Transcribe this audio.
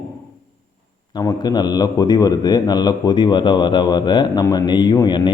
நமக்கு நல்லா கொதி வருது. நல்லா கொதி வர வர வர நம்ம நெய்யும் எண்ணெயும்.